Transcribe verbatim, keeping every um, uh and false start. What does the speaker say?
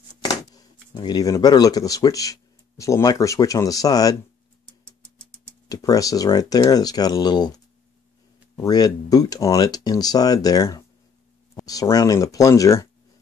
Now get even a better look at the switch. This little micro switch on the side depresses right there. It's got a little red boot on it inside there, surrounding the plunger.